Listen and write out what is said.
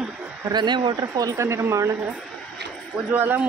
रने वाटरफॉल का निर्माण है वो ज्वाला।